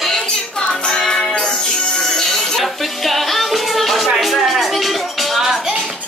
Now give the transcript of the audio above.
Africa.